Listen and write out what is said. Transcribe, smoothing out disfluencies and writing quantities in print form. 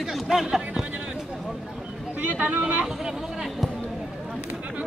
तुझे तानो मैं।